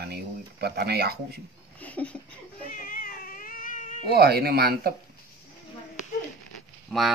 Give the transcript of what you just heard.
Petane Yahoo sih. Wah, ini mantep.